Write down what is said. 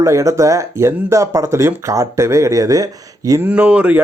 உள்ள இடத்த எந்த படத்துலையும் காட்டவே கிடையாது. இன்னொரு.